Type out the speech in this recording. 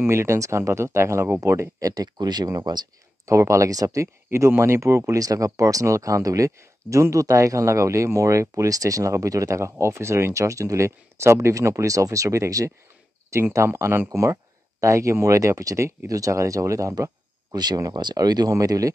Militants khan pra tu tai khan laga upor te attack kurise koina koa ase. Khobor pa laga hisab te etu Manipur Police laga personnel khan tu hoile juntu tai khan laga hoile Moreh Police Station laga bitor te thaka officer in charge, juntu hoile sub divisional police officer bi thakise, Chingtham Anand Kumar, tai ke murai dia piche te etu jaga te jabole tahan pra kurise koina koa ase. Aru etu homoi te hoile.